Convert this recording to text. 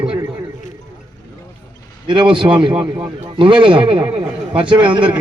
వీరవ స్వామి నువ్వే కదా పరిచయం అందరికి.